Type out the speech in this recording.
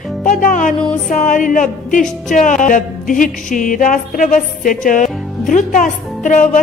पदानुसारि लब्धिश्च लब्धिः क्षीरास्त्रवस्य च धृतास्त्रव।